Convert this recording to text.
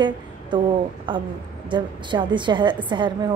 तो अब जब शादी शहर में हो।